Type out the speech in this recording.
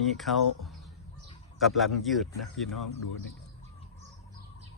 นี่เขา กำลังยืดนะพี่น้องดูนี่